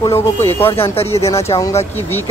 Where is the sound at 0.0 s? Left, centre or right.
Centre.